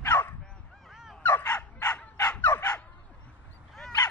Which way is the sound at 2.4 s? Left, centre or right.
Left.